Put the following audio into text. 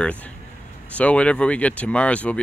Earth. So whenever we get to Mars, we'll be